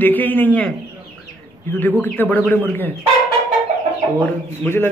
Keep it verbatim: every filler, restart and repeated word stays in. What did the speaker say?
देखे ही नहीं है। ये तो देखो कितने बड़े बड़े मुर्गे हैं। और मुझे लग।